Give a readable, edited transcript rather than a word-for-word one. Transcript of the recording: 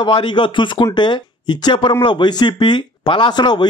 వారీగా చూసుకుంటే ఇచ్చాపురంలో వైసీపీ, పలాసలో.